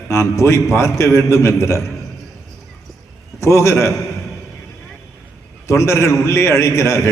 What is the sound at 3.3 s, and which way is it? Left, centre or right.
Speech, left.